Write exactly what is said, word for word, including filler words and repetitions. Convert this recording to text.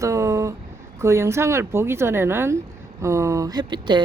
또 그 영상을 보기 전에는 어, 햇빛에.